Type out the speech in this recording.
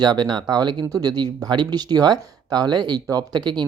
যাবে না। তাহলে কিন্তু যদি ভারী বৃষ্টি হয় তাহলে এই টব থেকে কিন্তু।